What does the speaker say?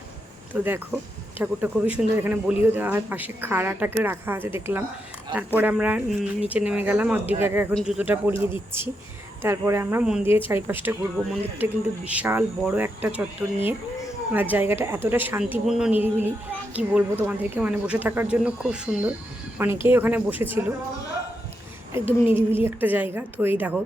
তো দেখো ঠাকুরটা খুবই সুন্দর, এখানে বলিও দেওয়া হয়, পাশে খাড়াটাকে রাখা আছে দেখলাম। তারপরে আমরা নিচে নেমে গেলাম, অদ্রিকাকে এখন জুতোটা পরিয়ে দিচ্ছি। তারপরে আমরা মন্দিরের চারিপাশটা ঘুরবো। মন্দিরটা কিন্তু বিশাল বড় একটা চত্বর নিয়ে, আর জায়গাটা এতটা শান্তিপূর্ণ নিরিবিলি, কি বলবো তোমাদেরকে, মানে বসে থাকার জন্য খুব সুন্দর। অনেকেই ওখানে বসেছিল, একদম নিরিবিলি একটা জায়গা। তো এই দেখো।